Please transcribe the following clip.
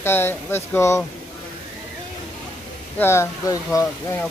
Okay, let's go. Yeah, going.